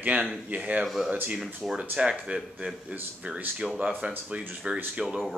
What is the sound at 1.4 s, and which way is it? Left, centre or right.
Speech, centre.